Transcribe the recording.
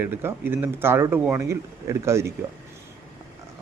എടുക്കാം. ഇതിന്റെ താഴോട്ട് പോവുകയാണെങ്കിൽ എടുക്കാതിരിക്കുക.